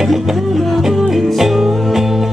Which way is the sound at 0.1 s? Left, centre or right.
Centre.